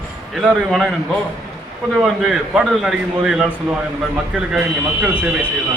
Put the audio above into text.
எல்லாருக்கும் வணக்கம் நண்போ. பொதுவாக வந்து பாடல் நடிக்கும் போது எல்லாரும் சொல்லுவாங்க, இந்த மாதிரி மக்களுக்காக நீங்கள் மக்கள் சேவை செய்யலாம்.